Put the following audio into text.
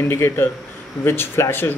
Indicator which flashes.